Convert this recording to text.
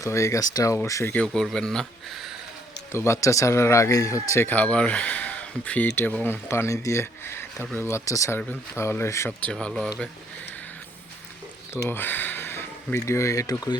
তো এই কাজটা অবশ্যই কেউ করবেন না। তো বাচ্চা ছাড়ার আগেই হচ্ছে খাবার, ফিট এবং পানি দিয়ে তারপরে বাচ্চা ছাড়বেন, তাহলে সবচেয়ে ভালো হবে। তো ভিডিও এটুকুই।